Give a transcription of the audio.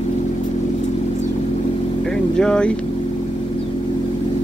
Enjoy.